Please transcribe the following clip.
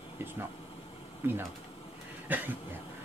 It's not, you know, yeah.